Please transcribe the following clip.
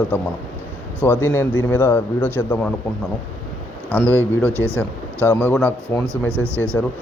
వెళ్తాం మనం. సో అది నేను దీని మీద వీడియో చేద్దామని అనుకుంటున్నాను. అందుకే వీడియో చేశాను. చాలామంది కూడా నాకు ఫోన్స్ మెసేజ్ చేశారు.